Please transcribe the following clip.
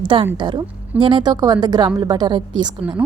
అంటారు. నేనైతే ఒక 100 గ్రాముల బటర్ అయితే తీసుకున్నాను.